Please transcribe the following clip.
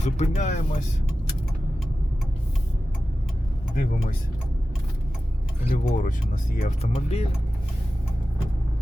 Зупиняємось. Дивимось. Ліворуч у нас є автомобіль.